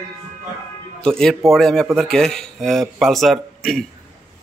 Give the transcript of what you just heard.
তো এরপরে আমি আপনাদেরকে পালসার।